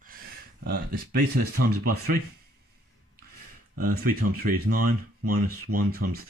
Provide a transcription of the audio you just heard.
This b, so let's times it by 3. 3 times 3 is 9, minus 1 times